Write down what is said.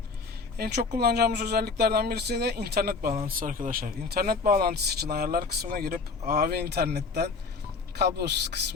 En çok kullanacağımız özelliklerden birisi de internet bağlantısı arkadaşlar. İnternet bağlantısı için ayarlar kısmına girip ağ ve internetten kablosuz kısmı.